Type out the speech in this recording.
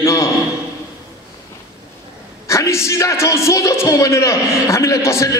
हामी सिधा छौँ, सोझो छौँ भनेर हामीलाई कसैले।